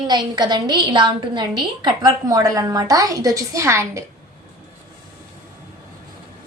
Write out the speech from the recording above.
అయింది కదండి, ఇలా ఉంటుందండి. Cut work model అనమాట. ఇది వచ్చేసి హ్యాండ్.